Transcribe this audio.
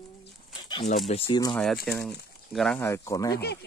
Los vecinos allá tienen granja de conejos.